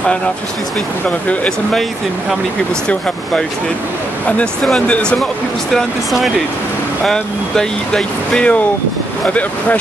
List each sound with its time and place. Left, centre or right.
1.0 s speech: centre
4.6 s speech: centre
5.7 s speech: centre